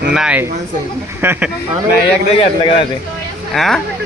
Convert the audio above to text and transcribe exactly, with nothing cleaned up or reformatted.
नाही नाही, एकदा घेतलं का ते? हा.